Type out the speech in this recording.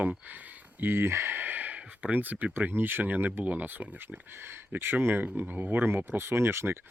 І, в принципі, пригнічення не було на соняшник. Якщо ми говоримо про соняшник.